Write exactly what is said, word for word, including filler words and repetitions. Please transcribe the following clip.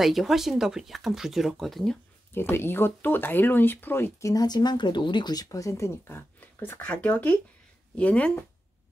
이게 훨씬 더 약간 부드럽거든요. 그래서 이것도 나일론이 십 퍼센트 있긴 하지만 그래도 우리 구십 퍼센트니까. 그래서 가격이 얘는